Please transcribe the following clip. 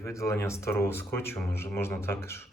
Видалення старого скотчу можна також.